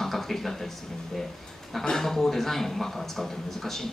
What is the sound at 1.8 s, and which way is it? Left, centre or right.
Speech, centre.